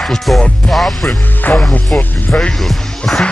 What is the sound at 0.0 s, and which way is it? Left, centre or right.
Music, centre.